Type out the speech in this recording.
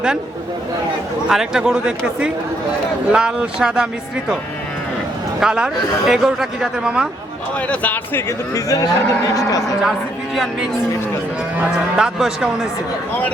দেন। আরেকটা গরু দেখতেছি, লাল সাদা মিশ্রিত কালার। এই গরুটা কি জাতের মামা? বাবা, এটা জার্সি, কিন্তু ফ্রিজিয়ানের সাথে মিক্সড আছে। Jersey Friesian mix. আচ্ছা, দাঁত বয়স কেমন হয়েছে?